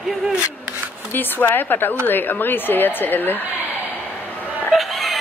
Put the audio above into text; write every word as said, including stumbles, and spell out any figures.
Vi swiper derudad, og Marie siger ja til alle.